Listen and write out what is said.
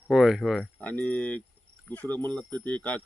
होय होय. आणि दुसरं म्हणलं तर ते काय.